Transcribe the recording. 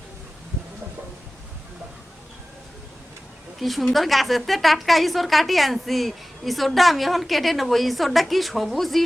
কি সুন্দর গাছের টাটকা ইঁচড় কাটি আনছি। ইঁচড়টা আমি এখন কেটে নেবো। ইঁচড়টা কি সবুজ।